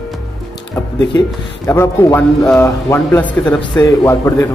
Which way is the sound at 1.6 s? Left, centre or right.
Centre.